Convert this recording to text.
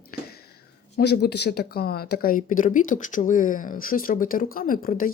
Може бути ще така і підробіток, що ви щось робите руками, продаєте.